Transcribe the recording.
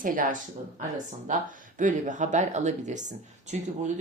Telaşının arasında böyle bir haber alabilirsin. Çünkü burada